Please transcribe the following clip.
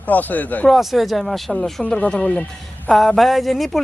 Cross হয়ে যায়। Cross হয়ে যায়। মাশাআল্লাহ, সুন্দর কথা বললেন। ভাইয়া, এই যে নিপুল।